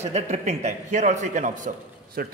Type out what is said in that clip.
The tripping time. Here also you can observe. So